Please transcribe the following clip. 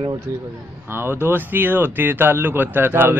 वो ठीक हो जाएंगे। हाँ, वो दोस्ती होती थी, ताल्लुक होता था।